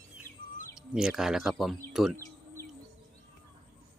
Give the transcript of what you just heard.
มีอาการแล้วครับผมทุน